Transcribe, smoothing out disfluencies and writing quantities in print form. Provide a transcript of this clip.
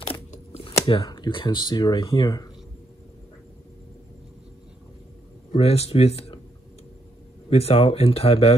Yeah, you can see right here. Raised without antibiotics.